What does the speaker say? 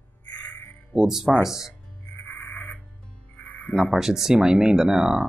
o disfarce. Na parte de cima, a emenda, né?